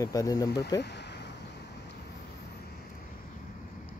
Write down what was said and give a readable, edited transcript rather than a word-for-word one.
पहले नंबर पे।